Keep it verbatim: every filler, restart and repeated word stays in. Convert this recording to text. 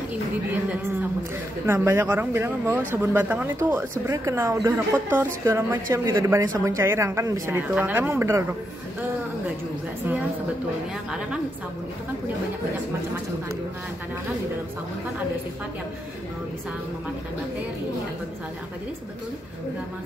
Ingredient dari si sabun itu. Nah, banyak orang bilang bahwa sabun batangan itu sebenarnya kena udah kotor segala macam gitu dibanding sabun cair yang kan bisa dituang. Ya, karena Emang bener, dok? Eh, enggak juga sih ya sebetulnya, karena kan sabun itu kan punya banyak-banyak macam-macam kandungan. Kadang-kadang di dalam sabun kan ada sifat yang eh, bisa mematikan bakteri atau misalnya apa. Jadi sebetulnya nggak.